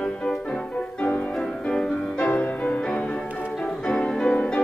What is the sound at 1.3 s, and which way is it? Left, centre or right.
Music, centre.